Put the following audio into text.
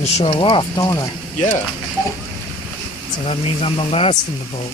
To show off, don't I? Yeah. So that means I'm the last in the boat.